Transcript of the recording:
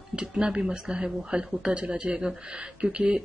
जितना भी मसला है वो हल होता चला जाएगा, क्योंकि।